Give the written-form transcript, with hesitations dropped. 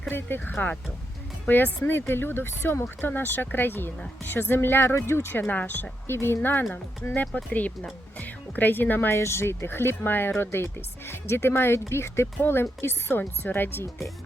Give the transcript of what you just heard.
Відкрити хату, пояснити люду всьому, хто наша країна, що земля родюча наша і війна нам не потрібна. Україна має жити, хліб має родитись, діти мають бігти полем і сонцю радіти.